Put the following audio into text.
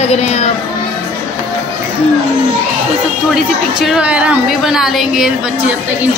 लग रहे हैं अब। तो सब थोड़ी सी पिक्चर वगैरह हम भी बना लेंगे, बच्चे जब तक।